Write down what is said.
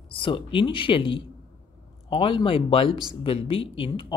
So initially, all my bulbs will be in